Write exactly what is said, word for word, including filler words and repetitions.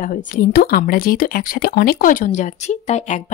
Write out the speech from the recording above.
হয়েছে। কিন্তু আমরা যেহেতু একসাথে অনেক কজন যাচ্ছি, তাই একবার।